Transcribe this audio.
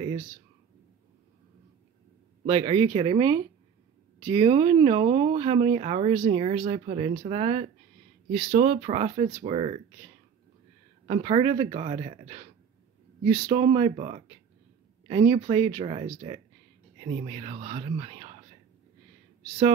Please. Like, are you kidding me? Do you know how many hours and years I put into that? You stole a prophet's work. I'm part of the Godhead. You stole my book and you plagiarized it and you made a lot of money off it. So